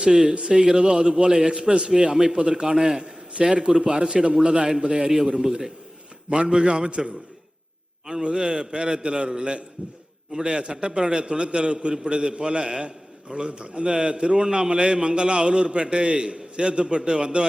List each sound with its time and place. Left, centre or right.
0.1 s a man's voice: centre
0.3 s a man's voice: right
5.0 s a man's voice: centre
6.5 s a man's voice: right